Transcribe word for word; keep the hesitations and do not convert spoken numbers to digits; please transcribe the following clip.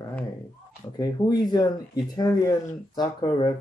Right. Okay, who is an Italian soccer.